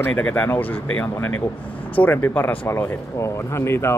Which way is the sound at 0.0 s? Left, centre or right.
Centre.